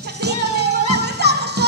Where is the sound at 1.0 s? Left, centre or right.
Right.